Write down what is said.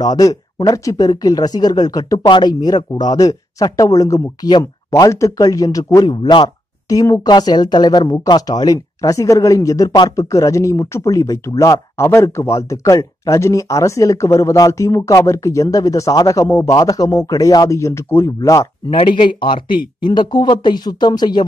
உணர்ச்சி பெருக்கில் ரசிகர்கள் கட்டுப்பாடை மீறக்கூடாது. சட்ட ஒழுங்கு முக்கியம். வாழ்த்துக்கள் என்று கூறியுள்ளார். திமுக செயல் தலைவர் மு.க. ஸ்டாலின் ரசிகர்களின் எதிர்பார்ப்புக்கு ரஜினி முற்றுப்புள்ளி வைத்துள்ளார். அவருக்கு வாழ்த்துக்கள். ரஜினி அரசியலுக்கு வருவதால் திமுகவிற்கு எந்தவித சாதகமோ பாதகமோ கிடையாது என்று கூறியுள்ளார். நடிகை ஆர்த்தி இந்த கூவத்தை சுத்தம் செய்ய